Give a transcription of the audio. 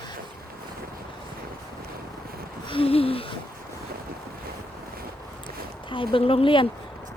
ถ่ายเบิ่งโรงเรียน